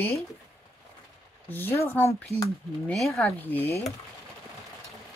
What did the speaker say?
Je remplis mes raviers.